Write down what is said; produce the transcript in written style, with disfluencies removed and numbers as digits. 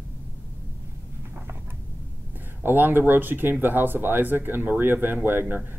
Along the road she came to the house of Isaac and Maria Van Wagner.